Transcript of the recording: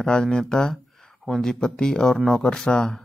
राजनेता, पूंजीपति और नौकरशाह।